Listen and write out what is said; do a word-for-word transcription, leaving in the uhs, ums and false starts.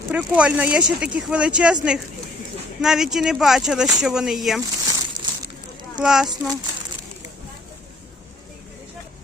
Прикольно, я ще таких величезних навіть і не бачила, що вони є. Класно.